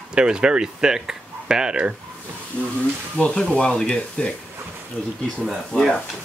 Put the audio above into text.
It was very thick batter. Well, it took a while to get it thick. It was a decent amount of flour. Yeah.